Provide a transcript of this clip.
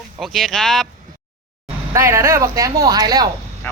โอเคครับ ได้แล้วเด้อบักแตงโมให้แล้ว